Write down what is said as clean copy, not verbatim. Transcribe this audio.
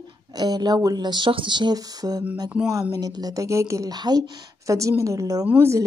لو الشخص شاف مجموعة من الدجاج الحي فدي من الرموز اللي.